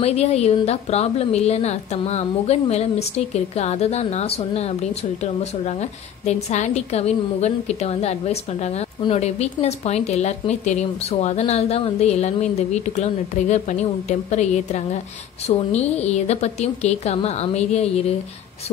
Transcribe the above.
அமைதியாக இருந்தால் ப்ராப்ளம் இல்லைன்னு அர்த்தமா? முகன் மேலே மிஸ்டேக் இருக்குது, அதை தான் நான் சொன்னேன் அப்படின்னு சொல்லிட்டு ரொம்ப சொல்கிறாங்க. தென் சாண்டி கவின் முகன் கிட்ட வந்து அட்வைஸ் பண்ணுறாங்க, உன்னோட வீக்னஸ் பாயிண்ட் எல்லாருக்குமே தெரியும். ஸோ அதனால தான் வந்து எல்லாருமே இந்த வீட்டுக்குள்ளே உன்னை ட்ரிகர் பண்ணி உன் டெம்பரை ஏற்றுறாங்க. ஸோ நீ எதை பற்றியும் கேட்காம அமைதியாக இரு.